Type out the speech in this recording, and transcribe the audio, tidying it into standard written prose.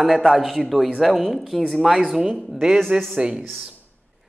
A metade de 2 é 1, 15 mais 1, 16.